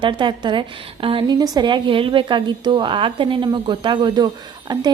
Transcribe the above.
ಮಾತಾಡ್ತಾ ಇರ್ತಾರೆ. ನೀನು ಸರಿಯಾಗಿ ಹೇಳಬೇಕಾಗಿತ್ತು, ಆಗ್ತಾನೆ ನಮಗೆ ಗೊತ್ತಾಗೋದು ಅಂತ.